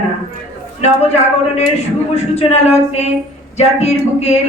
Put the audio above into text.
নবজাগরণের শুভ সূচনা লগ্নে জাতির বুকে।